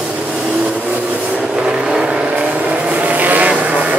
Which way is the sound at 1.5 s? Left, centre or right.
Centre.